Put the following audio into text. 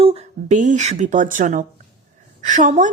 বেশ বিপজ্জনক। সময়।